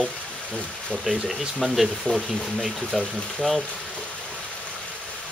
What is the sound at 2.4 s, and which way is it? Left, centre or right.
Speech, centre.